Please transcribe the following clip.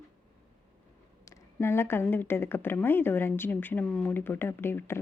நல்லா கலந்து விட்டதுக்கப்புறமா இதை ஒரு 5 நிமிஷம் நம்ம மூடி போட்டு அப்படியே விட்டுறலாம்.